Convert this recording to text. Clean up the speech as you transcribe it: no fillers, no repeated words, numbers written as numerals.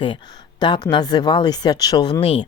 Так називалися човни.